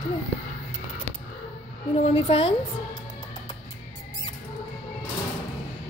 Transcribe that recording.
Come here. You don't want to be friends?